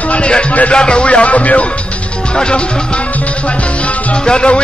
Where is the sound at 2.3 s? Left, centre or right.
Left.